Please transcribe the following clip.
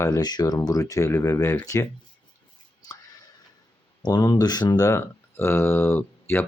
Paylaşıyorum bu ritüeli ve vevki. Onun dışında.